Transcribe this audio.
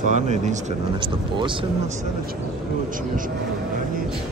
Stvarno jedinstveno, nešto posebno. Sada ćemo proći još malo dalje.